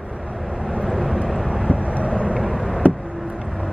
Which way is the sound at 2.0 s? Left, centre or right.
Right.